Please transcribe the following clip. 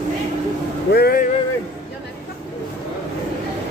Oui.